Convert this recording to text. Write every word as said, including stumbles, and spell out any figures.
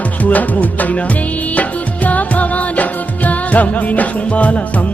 సురగూర్చిన Jai Durga Bhavani Durga. శంభిని శుంభాల.